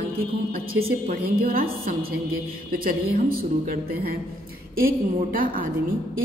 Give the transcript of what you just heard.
को हम अच्छे से पढ़ेंगे और आज समझेंगे। तो चलिए हम शुरू करते हैं। एक मोटा आदमी।